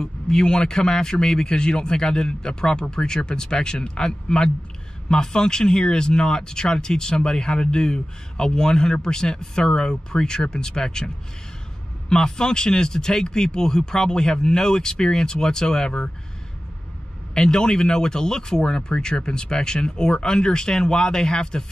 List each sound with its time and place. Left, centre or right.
0.0 s speech: centre
12.1 s speech: centre
17.3 s speech: centre